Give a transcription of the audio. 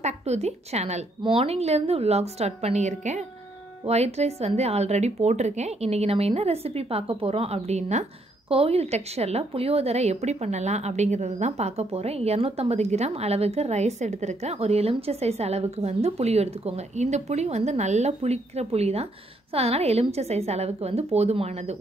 Back to the channel. மார்னிங்லேருந்து vlog start பண்ணியிருக்கேன். White rice வந்து already போட்டிருக்கேன். இன்றைக்கி நம்ம என்ன ரெசிபி பார்க்க போகிறோம் அப்படின்னா, கோயில் டெக்ஸ்சரில் புளியோதரை எப்படி பண்ணலாம் அப்படிங்கிறது தான் பார்க்க போகிறேன். 250 கிராம் அளவுக்கு ரைஸ் எடுத்திருக்கேன். ஒரு எலுமிச்சை சைஸ் அளவுக்கு வந்து புளி எடுத்துக்கோங்க. இந்த புளி வந்து நல்லா புளிக்கிற புளி தான். ஸோ அதனால் எலுமிச்சை சைஸ் அளவுக்கு வந்து போதுமானது.